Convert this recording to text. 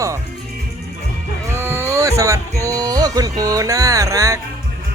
โอ้สวัสดีโอ้คุณครูน่ารัก